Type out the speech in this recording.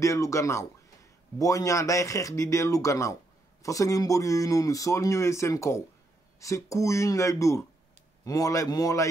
Dellu gannaaw. Boy Niang day xeex di dellu gannaaw. Façon ngi mbër yooyu noonu, soo ñëwee seen kaw, c'est coup yuñ lay dóor moo lay.